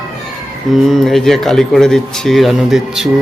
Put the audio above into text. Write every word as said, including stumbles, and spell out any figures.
হুম, এই যে কালি করে দিচ্ছি রানুদের চুল।